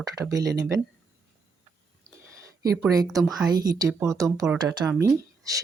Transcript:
পরোটাটা বেলে নেবেন। এরপরে একদম হাই হিটে প্রথম পরোটাটা আমি।